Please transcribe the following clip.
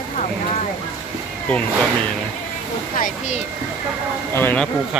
กุ้งก็มีนะ ปูไข่พี่ อะไรนะปูไข่